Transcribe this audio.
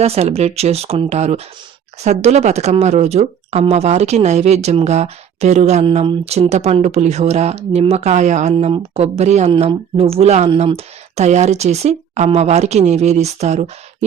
Celebrate చేసుకుంటారు. సద్దుల బతుకమ్మ రోజు అమ్మవారికి నైవేద్యంగా పెరుగన్నం, చింతపండు పులిహోర, నిమ్మకాయ అన్నం, కొబ్బరి అన్నం, నువ్వుల అన్నం తయారు చేసి అమ్మవారికి నివేదిస్తారు.